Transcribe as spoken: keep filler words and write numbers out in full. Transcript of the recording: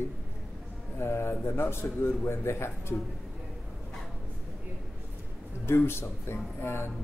Uh, they're not so good when they have to do something and.